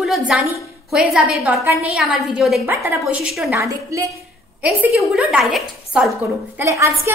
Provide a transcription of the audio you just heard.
জানি হয়ে যাবে, দরকার নেই আমার ভিডিও দেখবার, তারা বৈশিষ্ট্য না দেখলে এমসিকিউ গুলো ডাইরেক্ট সলভ করো। তাহলে আজকে।